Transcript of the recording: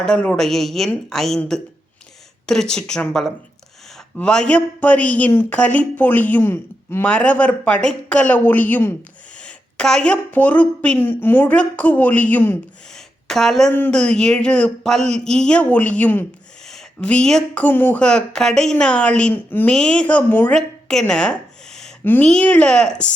பாடலுடைய எண் 5. திருச்சிற்றம்பலம். வயப்பரியின் கலிப்பொலியும் மறவர் படைக்கல ஒலியும் கயப்பொறுப்பின் முழக்கு ஒலியும் கலந்து எழு பல் இய ஒலியும் வியக்குமுக கடைநாளின் மேக முழக்கென மீள.